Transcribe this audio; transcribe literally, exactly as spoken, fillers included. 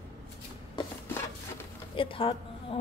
It hot.